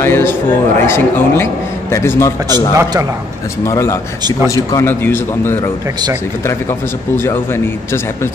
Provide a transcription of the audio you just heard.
Tires for racing only. That is not allowed. It's not allowed. It's not allowed because you cannot use it on the road. Exactly. So if a traffic officer pulls you over and he just happens